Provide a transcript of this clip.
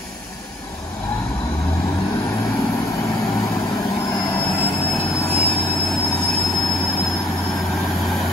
(no speech)